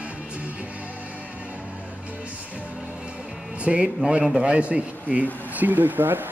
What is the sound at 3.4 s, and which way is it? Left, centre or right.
Speech, right.